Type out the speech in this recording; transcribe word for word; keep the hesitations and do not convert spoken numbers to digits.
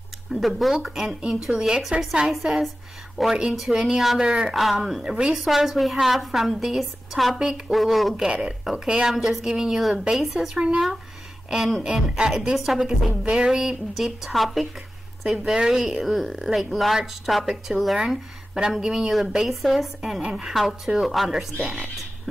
the book and into the exercises or into any other um, resource we have from this topic, we will get it. Okay, I'm just giving you the basis right now, and and uh, this topic is a very deep topic. It's a very like large topic to learn, but I'm giving you the basis and, and how to understand it.